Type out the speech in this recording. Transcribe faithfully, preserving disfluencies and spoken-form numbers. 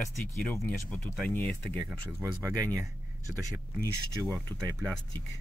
Plastiki również, bo tutaj nie jest tak jak na przykład w Volkswagenie, że to się niszczyło. Tutaj plastik.